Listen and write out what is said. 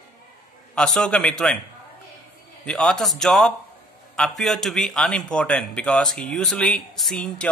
Ashokamitran. The author's job appeared to be unimportant because he usually seen